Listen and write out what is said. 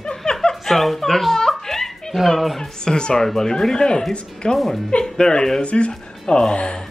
So there's... Oh, I'm so sorry, buddy. Where'd he go? He's gone. There he is. He's... Oh.